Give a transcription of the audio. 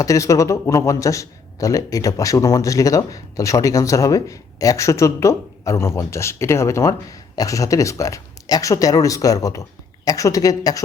7-এর square কত? 49। তাহলে এটা পাশে 49 লিখে দাও। তাহলে সঠিক অ্যান্সার হবে 114 আর 49, এটাই হবে তোমার 107-এর স্কোয়ার। 113-র স্কোয়ার কত? 100 থেকে 100।